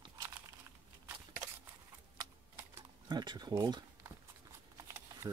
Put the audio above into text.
That should hold for